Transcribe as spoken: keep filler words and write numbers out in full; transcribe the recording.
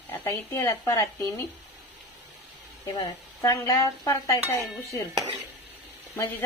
आता हे तेलात परातते मी. हे बघा, चांगला परतायचा आहे उशीर म्हणजे.